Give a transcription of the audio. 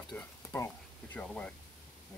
To, boom, get you out of the way.